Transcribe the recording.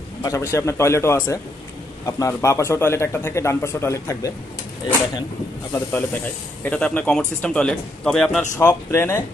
পাশাপাশি আপনার টয়লেটও আছে, আপনার বাঁ পাশেও টয়লেট একটা থাকে, ডান পাশেও টয়লেট থাকবে। এই দেখেন আপনাদের টয়লেট দেখাই। এটাতে আপনার commode system toilet, তবে আপনার সব ট্রেনে।